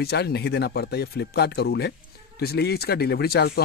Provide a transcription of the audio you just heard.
Charge नहीं देना पड़ता, ये फ्लिपकार्ट का रूल है। तो इसलिए इसका डिलीवरी चार्ज तो।